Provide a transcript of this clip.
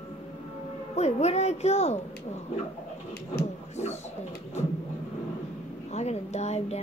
Wait, where did I go? Oh, shit. I gotta dive down.